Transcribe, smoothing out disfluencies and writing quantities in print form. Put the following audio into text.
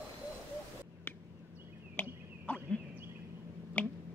(no speech)